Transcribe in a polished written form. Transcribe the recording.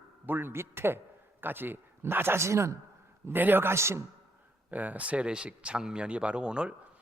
물 밑에까지 낮아지는, 내려가신 세례식 장면이 바로 오늘